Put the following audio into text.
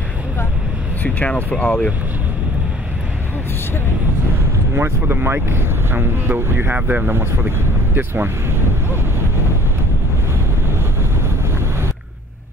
Okay. Two channels for audio. Oh shit. One is for the mic, and you have there, and then one's for this one.